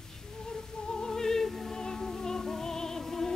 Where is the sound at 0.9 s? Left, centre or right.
Centre.